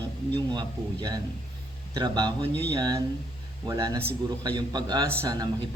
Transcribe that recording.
Nyo nga po yan. Trabaho nyo yan. Wala na siguro kayong pag-asa na makipag